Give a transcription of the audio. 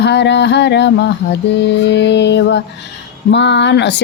Hara Hara Mahadeva.